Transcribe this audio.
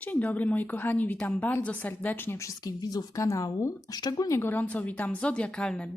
Dzień dobry moi kochani, witam bardzo serdecznie wszystkich widzów kanału. Szczególnie gorąco witam zodiakalne.